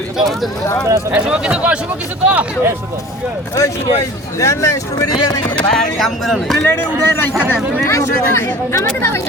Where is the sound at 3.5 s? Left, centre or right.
Left.